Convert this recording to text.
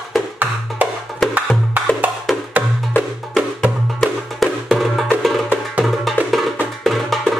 (no speech)